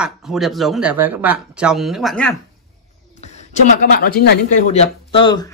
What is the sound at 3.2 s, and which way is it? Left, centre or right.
Speech, centre.